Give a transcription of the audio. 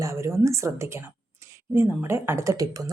എല്ലാവരും ഒന്ന് ശ്രദ്ധിക്കണം. ഇനി നമ്മുടെ അടുത്ത ടിപ്പൊന്ന്.